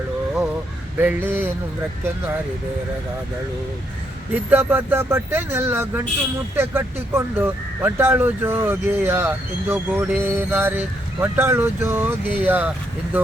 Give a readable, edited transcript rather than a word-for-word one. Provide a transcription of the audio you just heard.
ಬೆಳ್ಳಿ ನುಂಗ್ರಕ್ಕೆ ನಾರಿ ಬೇರೆಗಾದಳು. ಇದ್ದ ಬದ್ದ ಬಟ್ಟೆನೆಲ್ಲ ಗಂಟು ಮುಟ್ಟೆ ಕಟ್ಟಿಕೊಂಡು ಒಂಟಾಳು ಜೋಗಿಯ ಇಂದು ಗೂಡಿ ನಾರಿ, ಒಂಟಾಳು ಜೋಗಿಯ ಇಂದು.